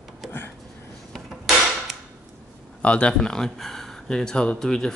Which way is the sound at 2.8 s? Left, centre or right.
Centre.